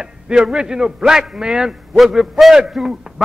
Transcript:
The original black man was referred to.